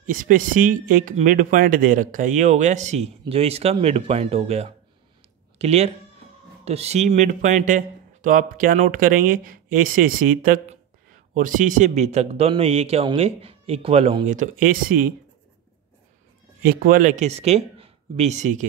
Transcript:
इस पे सी एक मिड पॉइंट दे रखा है, ये हो गया सी जो इसका मिड पॉइंट हो गया। क्लियर? तो सी मिड पॉइंट है तो आप क्या नोट करेंगे, ए से सी तक और सी से बी तक दोनों ये क्या होंगे, इक्वल होंगे। तो ए सी इक्वल है किसके, बी सी के।